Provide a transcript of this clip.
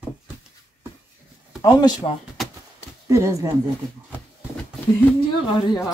Olmuş mu? Biraz benzedi bu. Benziyor karı ya.